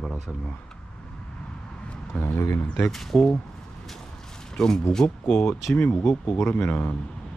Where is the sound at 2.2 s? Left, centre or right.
Left.